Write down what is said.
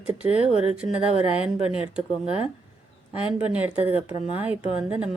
எடுத்துகிட்டு ஒரு சின்னதாக ஒரு அயன் பண்ணி எடுத்துக்கோங்க. அயன் பண்ணி எடுத்ததுக்கப்புறமா இப்போ வந்து நம்ம